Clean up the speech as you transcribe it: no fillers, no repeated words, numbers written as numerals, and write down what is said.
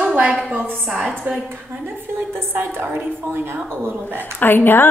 I like both sides, but I kind of feel like this side's already falling out a little bit. I know.